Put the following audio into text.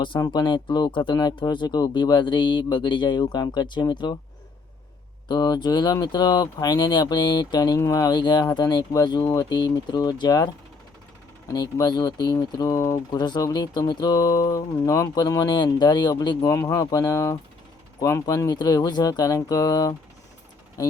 મોસમ પણ એટલો ખતરનાક થયો છે કે ઊભી બાજરી બગડી જાય એવું કામકાજ છે મિત્રો. તો જોઈ લો મિત્રો, ફાઇનલી આપણે ટર્નિંગમાં આવી ગયા હતા અને એક બાજુ હતી મિત્રો જાર અને એક બાજુ હતી મિત્રો ઘોરસ ઓબલી. તો મિત્રો, નોમ પ્રમાણે અંધારી ઓબલી ગોમ હ, પણ કોમ પણ મિત્રો એવું જ હ, કારણ કે.